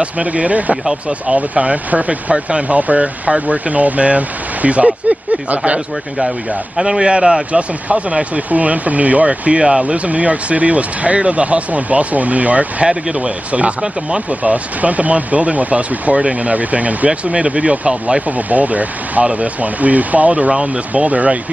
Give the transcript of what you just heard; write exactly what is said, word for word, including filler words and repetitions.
Mitigator. He helps us all the time. Perfect part-time helper, hard-working old man. He's awesome. He's the Okay. hardest working guy we got. And then we had uh, Justin's cousin actually flew in from New York. He uh, lives in New York City, was tired of the hustle and bustle in New York, had to get away. So he Uh-huh. spent a month with us, spent a month building with us, recording and everything. And we actually made a video called Life of a Boulder out of this one. We followed around this boulder right here.